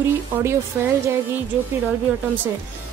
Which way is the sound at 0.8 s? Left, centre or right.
Centre.